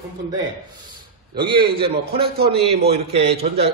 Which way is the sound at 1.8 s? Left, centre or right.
Centre.